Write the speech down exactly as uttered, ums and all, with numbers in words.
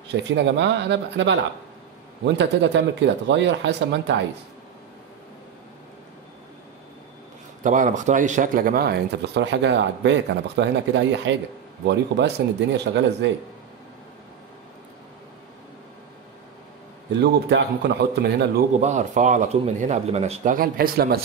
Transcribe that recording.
شايفين يا جماعة؟ أنا ب... أنا بلعب، وانت تقدر تعمل كده، تغير حسب ما انت عايز. طبعا أنا بختار اي شكل يا جماعة، يعني انت بتختار حاجة عجباك، أنا بختار هنا كده اي حاجة، بوريكم بس ان الدنيا شغالة إزاي. اللوجو بتاعك ممكن أحط من هنا اللوجو بقى، ارفعه على طول من هنا قبل ما نشتغل، بحيث لما.